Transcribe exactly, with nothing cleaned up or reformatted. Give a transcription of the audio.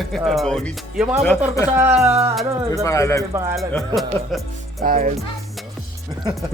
Adonis. Yung mga motor ko sa ano, sa May pangalan. May pangalan. Eh. Ah, ayos.